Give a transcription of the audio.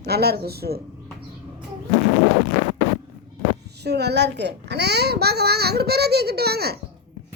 நல்லா இருக்கு shoe. Shoe நல்லா இருக்கு. அண்ணே வாங்க வாங்க, அங்கிட்டு போயிடாதீங்க, கிட்ட வாங்க.